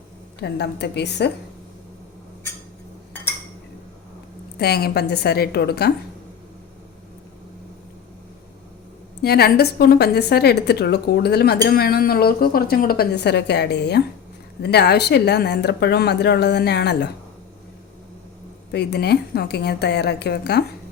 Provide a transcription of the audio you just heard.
രണ്ടാമത്തെ പീസ് തേങ്ങയും പഞ്ചസാര ഇട്ട് കൊടുക്കാം. ഞാൻ 2 സ്പൂണ് പഞ്ചസാര എടുത്തിട്ടുള്ളൂ. കൂടുതൽ മധുരം വേണമെന്നുള്ളവർക്ക് കുറച്ചും കൂടെ പഞ്ചസാരയൊക്കെ ആഡ് ചെയ്യാം. അതിന്റെ ആവശ്യമില്ല, നേന്ത്രപ്പഴവും മധുരമുള്ളത് തന്നെയാണല്ലോ. അപ്പോൾ ഇതിനെ നമുക്കിങ്ങനെ തയ്യാറാക്കി വെക്കാം.